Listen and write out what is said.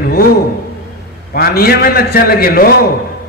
पानिये में न चल गेलो।